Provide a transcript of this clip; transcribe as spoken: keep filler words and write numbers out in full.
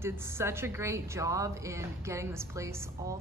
Did such a great job in getting this place all